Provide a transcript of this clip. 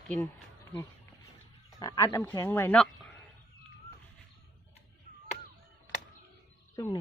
กิน นี่ อัดน้ำแข็งไว้เนาะ